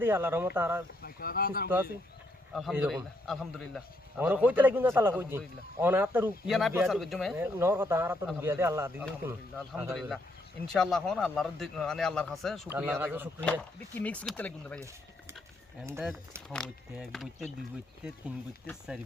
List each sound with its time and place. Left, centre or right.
0.0 s a man's voice: centre
1.0 s speech: left
2.5 s a man's voice: centre
15.9 s a man's voice: centre
16.5 s speech: centre